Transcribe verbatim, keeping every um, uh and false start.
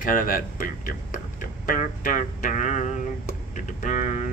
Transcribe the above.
Kind of that.